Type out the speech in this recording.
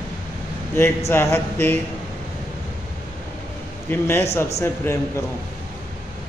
एक चाहत थी कि मैं सबसे प्रेम करूं।